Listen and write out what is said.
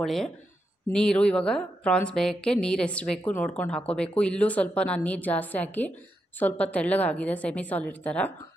ನೀರು ಇವಾಗ ಪ್ರಾನ್ಸ್ ಬೇಯೋಕ್ಕೆ ನೀರು ಎಷ್ಟು ಬೇಕು ನೋಡ್ಕೊಂಡು ಹಾಕೋಬೇಕು. ಇಲ್ಲೂ ಸ್ವಲ್ಪ ನಾನು ನೀರು ಜಾಸ್ತಿ ಹಾಕಿ ಸ್ವಲ್ಪ ತೆಳ್ಳಗಾಗಿದೆ, ಸೆಮಿ ಸಾಲಿಡ್ ಥರ.